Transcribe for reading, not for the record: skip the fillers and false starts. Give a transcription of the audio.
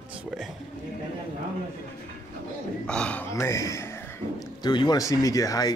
This way. Oh man. Dude, you want to see me get hyped?